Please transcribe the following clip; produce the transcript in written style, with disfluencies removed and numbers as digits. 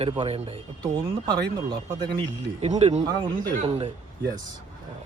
പറയണ്ടായി. തോന്നുന്നു പറയുന്നുള്ളൂ. അപ്പൊ അതങ്ങനെ ഇല്ലേ? ഉണ്ട്. ആ, ഉണ്ട്. ഉണ്ട്. യെസ്.